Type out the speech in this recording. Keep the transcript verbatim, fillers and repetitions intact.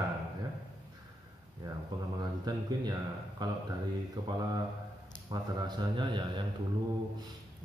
Ya. Ya, pengembangan lanjutan mungkin ya kalau dari kepala madrasahnya ya yang dulu.